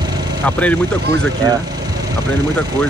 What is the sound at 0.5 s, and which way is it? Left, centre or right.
Speech, centre.